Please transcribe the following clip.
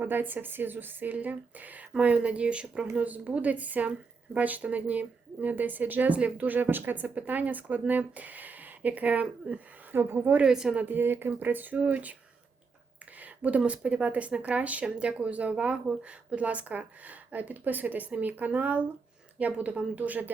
Вкладаються всі зусилля. Маю надію, що прогноз збудеться. Бачите, на дні 10 жезлів. Дуже важке це питання, складне, яке обговорюється, над яким працюють. Будемо сподіватися на краще. Дякую за увагу. Будь ласка, підписуйтесь на мій канал. Я буду вам дуже вдячна.